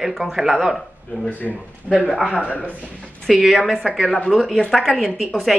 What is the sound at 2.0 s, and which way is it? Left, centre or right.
Speech, centre.